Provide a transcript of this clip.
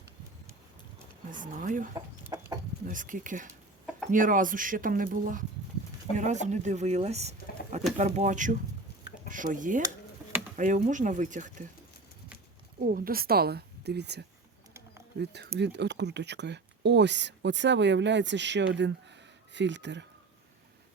Не знаю, наскільки. Ні разу ще там не була. Ні разу не дивилась. А тепер бачу, що є. А його можна витягти? О, достала, дивіться. Від откруточкою. Ось, оце виявляється ще один фільтр.